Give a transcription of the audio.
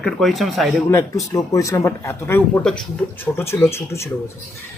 করেছিলাম, সাইডেগুলো একটু স্লোপ করেছিলাম, বাট এতটাই উপরটা ছোটো ছোটো ছিল বলছে।